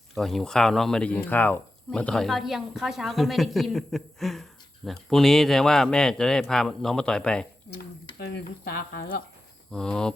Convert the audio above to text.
ก็หิวข้าวเนาะไม่ได้กินข้าว ไม่ได้กินข้าวเที่ยงข้าวเช้าก็ไม่ได้กิน นะพรุ่งนี้แสดงว่าแม่จะได้พาน้องมาต่อยไป ไปเป็นลูกสาวเขาแล้ว อ๋อ